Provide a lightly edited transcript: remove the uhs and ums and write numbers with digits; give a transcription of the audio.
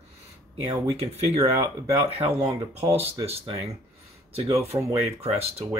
And we can figure out about how long to pulse this thing to go from wave crest to